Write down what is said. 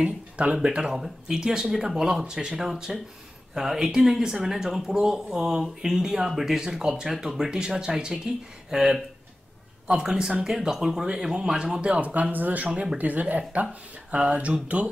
তাহলে বেটার হবে। ইতিহাসে যেটা বলা হচ্ছে সেটা হচ্ছে 1897-এ যখন পুরো ইন্ডিয়া ব্রিটিশদের কবজায়, তো ব্রিটিশরা চাইছে কি আফগানিস্তানকে দখল করবে এবং মাঝে মধ্যে আফগানদের সঙ্গে ব্রিটিশদের একটা যুদ্ধ।